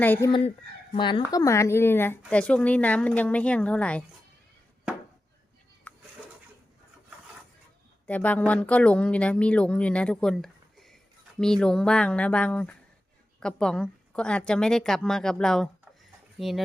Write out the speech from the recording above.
ไหนที่มันหมานมันก็หมานอีหลีนะ แต่ช่วงนี้น้ำมันยังไม่แห้งเท่าไหร่ แต่บางวันก็หลงอยู่นะ มีหลงอยู่นะทุกคน มีหลงบ้างนะ บางกระป๋องก็อาจจะไม่ได้กลับมากับเรา นี่นะ